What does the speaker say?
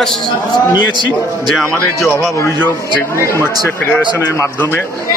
নিয়েছি যে আমাদের যে অভাব অভিযোগ যেগুলো হচ্ছে ফেডারেশনের মাধ্যমে।